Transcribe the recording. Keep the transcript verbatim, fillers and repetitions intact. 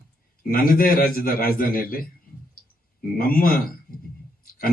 ನನ್ನದೇ ರಾಜ್ಯದ ರಾಜಧಾನಿಯಲ್ಲಿ ನಮ್ಮ.